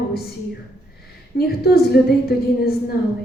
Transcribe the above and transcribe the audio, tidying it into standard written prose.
Усіх. Ніхто з людей тоді не знали.